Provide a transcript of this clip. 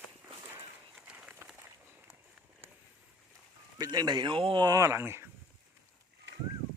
เป็นยังไงเนาะหลังนี่